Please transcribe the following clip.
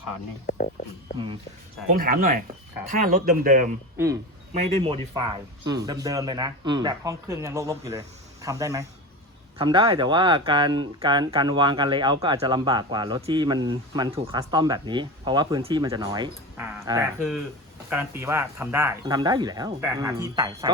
ขานนี่ อืม ใช่ ผมถามหน่อย ครับ ถ้ารถเดิม อืม ๆ ไม่ได้ modify อืม เดิมๆเลยนะ อืม แบบห้องเครื่องยังรกๆอยู่เลยทำได้ไหม ทำได้แต่ว่าการวางการ layout ก็อาจจะลำบากกว่ารถที่มันถูก custom แบบนี้ เพราะว่าพื้นที่มันจะน้อย อ่า อ่า แต่คือการันตีว่าทำได้ มันทำได้อยู่แล้ว แต่หาที่ไต่ใส่